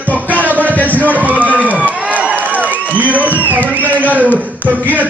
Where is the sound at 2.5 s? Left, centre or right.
Right.